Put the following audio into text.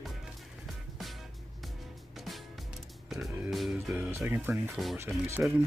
There is the second printing for 77.